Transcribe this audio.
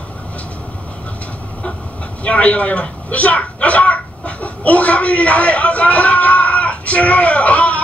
やばいやばいやばい。よっしゃよっしゃ、狼になれ。田中。